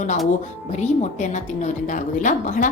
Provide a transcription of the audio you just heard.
ನಾವು ಬರೀ ಮೊಟ್ಟೆಯನ್ನು ತಿನ್ನೋದ್ರಿಂದ ಆಗೋದಿಲ್ಲ, ಬಹಳ.